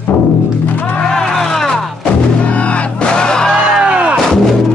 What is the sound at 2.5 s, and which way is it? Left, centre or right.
Music, left.